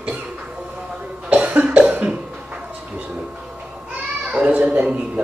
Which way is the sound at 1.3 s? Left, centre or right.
Right.